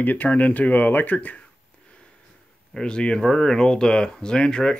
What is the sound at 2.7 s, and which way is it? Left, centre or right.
Speech, centre.